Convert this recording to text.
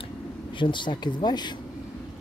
A gente está aqui debaixo.